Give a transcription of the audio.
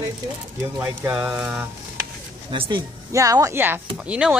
You like Nestea? Yeah, I want, yeah. You know.